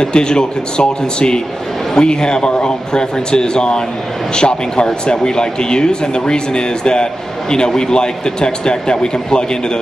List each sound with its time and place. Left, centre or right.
0.0 s speech: left